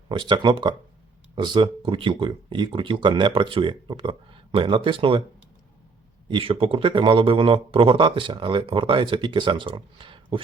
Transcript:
Ось ця кнопка з крутілкою. І крутілка не працює. Тобто ми натиснули, і щоб покрутити, мало би воно прогортатися, але гортається тільки сенсором. У